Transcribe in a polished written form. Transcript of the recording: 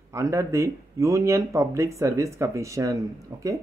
Under the Union Public Service Commission. Okay.